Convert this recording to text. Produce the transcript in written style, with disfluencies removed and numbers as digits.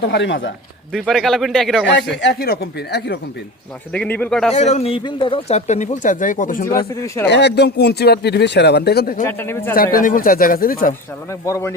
ভারী মাজা। দুই পারে কালা প্রিন্ট একই রকম আছে। একই রকম পিন, একই রকম পিন। মাশাআল্লাহ, দেখি নিপিল কয়টা আছে? একদম নিপিল দেখো, চারটা নিপুল চার জায়গায় কত সুন্দর আছে। পৃথিবীর সেরা। একদম কুঞ্চি বার পৃথিবীর সেরা বার। দেখো দেখো, চারটা নিপিল চার চারটা নিপুল চার জায়গা আছে, দেখছো? মাশাআল্লাহ, অনেক বড় বড়।